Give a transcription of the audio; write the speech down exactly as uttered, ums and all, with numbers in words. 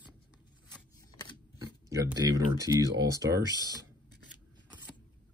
You got David Ortiz All-Stars.